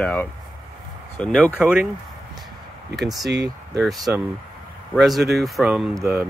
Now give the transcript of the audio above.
Out. So no coating. You can see there's some residue from the